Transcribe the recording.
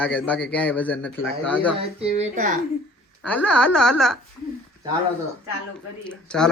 લાગે, બાકી ક્યાંય વજન નથી લાગતો. આ જો. બેટા. હાલો હાલો હાલો. ચાલો તો. ચાલો કરીએ. ચાલો.